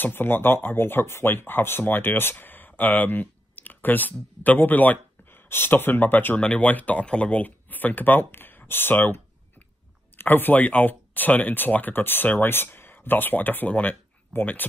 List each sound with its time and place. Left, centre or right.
0.0 s speech: left
6.4 s speech: left